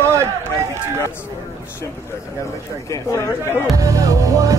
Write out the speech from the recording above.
Gotta be 2 outs. Gotta make sure I can't.